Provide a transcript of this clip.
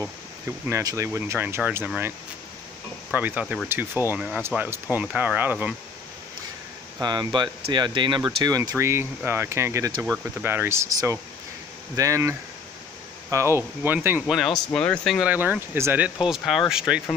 it naturally wouldn't try and charge them, right? Probably thought they were too full, and that's why it was pulling the power out of them. But yeah, day number 2 and 3, can't get it to work with the batteries. So then, oh, one other thing that I learned is that it pulls power straight from